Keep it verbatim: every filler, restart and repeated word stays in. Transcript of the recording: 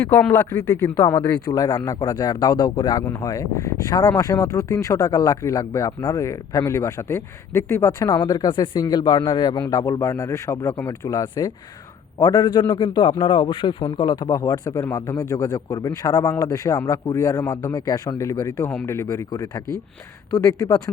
কম লাকড়িতে কিন্তু আমাদের এই চুলায় রান্না করা যায় আর দাউ দাউ করে আগুন হয়। সারা মাসে মাত্র তিনশো টাকার লাকড়ি লাগবে আপনার ফ্যামিলি বাসাতে। দেখতেই পাচ্ছেন আমাদের কাছে সিঙ্গেল বার্নারের এবং ডাবল বার্নারের সব রকমের চুলা আছে। অর্ডারের জন্য কিন্তু আপনারা অবশ্যই ফোন কল অথবা হোয়াটসঅ্যাপের মাধ্যমে যোগাযোগ করবেন। সারা বাংলাদেশে আমরা কুরিয়ারের মাধ্যমে ক্যাশ অন ডেলিভারিতে হোম ডেলিভারি করে থাকি। তো দেখতে পাচ্ছেন।